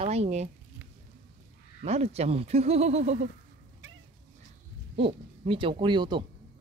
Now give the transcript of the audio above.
かわいいね。まるちゃんも。お、みーちゃん怒りようと。